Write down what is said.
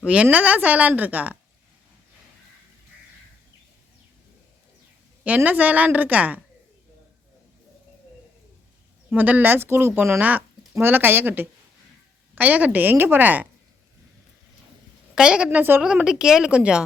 என்னதான் செய்யலான் இருக்கா? என்ன செய்யலான் இருக்கா? முதல்ல ஸ்கூலுக்கு போகணுன்னா முதல்ல கையை கட்டு, கையை கட்டு. எங்கே போகிற? கையை கட்டு. நான் சொல்கிறத மட்டும் கேளு கொஞ்சம்.